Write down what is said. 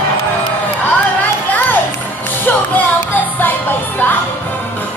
Alright guys, show them the side by side.